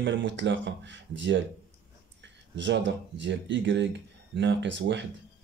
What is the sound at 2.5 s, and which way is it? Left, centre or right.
Speech, right.